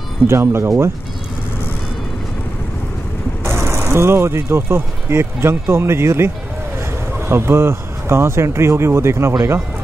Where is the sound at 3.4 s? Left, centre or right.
Right.